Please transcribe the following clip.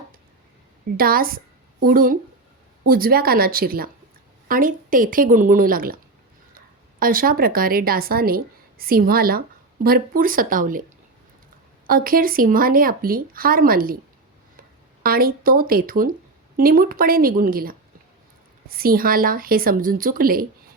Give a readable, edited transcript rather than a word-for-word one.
डास उडून उजव्या कानात शिरला आणि तेथे गुणगुणू लागला. अशा प्रकारे डासाने सिंहाला भरपूर सतावले. अखेर सिंहाने आपली हार मानली आणि तो तेथून निमूटपणे निघून गेला. सिंहाला हे समजून चुकले.